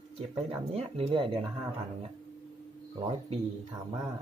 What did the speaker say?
เก็บไปแบบนี้เรื่อยๆเดือนละ5,000เงี้ย100 ปีถามว่า